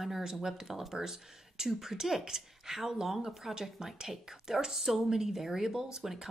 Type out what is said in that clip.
And web developers to predict how long a project might take. There are so many variables when it comes